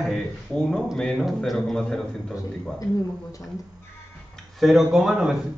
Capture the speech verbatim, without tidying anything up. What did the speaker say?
Es uno menos cero coma cero ciento veinticuatro. Es lo mismo que hemos hecho antes. cero coma